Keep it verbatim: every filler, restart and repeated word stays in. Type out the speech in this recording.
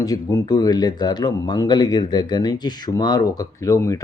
నుంచి గుంటూరు వెళ్ళే దారిలో మంగళగిరి దగ్గర నుంచి సుమారు ఒక కిలోమీటర్.